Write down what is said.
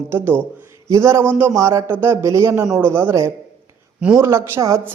ಇದರ ಒಂದು ಮಾರಾಟದ ಬೆಲೆಯನ್ನು ನೋಡೋದಾದರೆ 3,10,000.